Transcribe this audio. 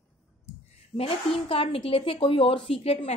मैंने 3 कार्ड निकले थे, कोई और सीक्रेट।